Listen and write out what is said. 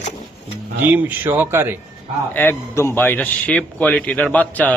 ডিম সহকারে একদম ভাই, এটা শেপ কোয়ালিটি, এটার বাচ্চা।